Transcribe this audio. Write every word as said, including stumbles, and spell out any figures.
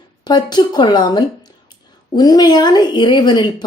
பற்றுக்கொள்ளாமல் உண்மையான இறைவனில்.